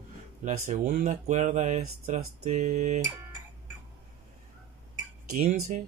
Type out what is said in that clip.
La segunda cuerda es traste 15.